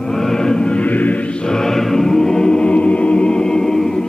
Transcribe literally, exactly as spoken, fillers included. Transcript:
And lips and